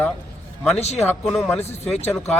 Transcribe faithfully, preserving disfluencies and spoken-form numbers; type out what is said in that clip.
మనిషి హక్కును, మనిషి స్వేచ్ఛను కా.